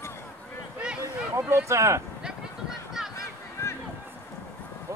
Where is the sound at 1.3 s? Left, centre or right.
Right.